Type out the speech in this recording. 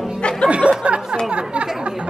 Still sober.